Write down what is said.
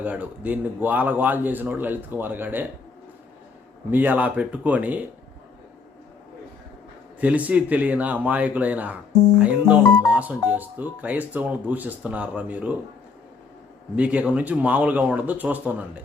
గాడు దీన్ని గోల గోల చేసినోడు లలిత్ కుమార్ గాడే. మీ అలా పెట్టుకొని తెలిసి తెలియని అమాయకులైన హైందవులను మోసం చేస్తూ క్రైస్తవులను దూషిస్తున్నారా మీరు. మీకు ఇక నుంచి మామూలుగా ఉండదు, చూస్తుండండి.